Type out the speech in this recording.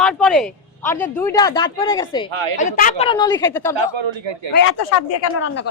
তারপরে আর যে দুইটা দাঁত পড়ে গেছে, হ্যাঁ, এটা তারপরে নলি খাইতে চল। তারপর নলি খাইতে। ভাই এত স্বাদ দিয়ে কেন রান্না?